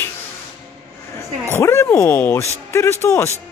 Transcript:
これでも知ってる人は知っ